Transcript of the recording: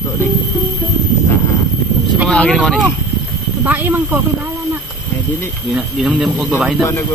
Ni. Sa mga agi mo ni. Babae man ko, ako'y bahala na. Ay dili. Di naman di mo kog babae na.